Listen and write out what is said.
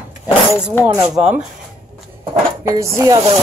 That was one of them. Here's the other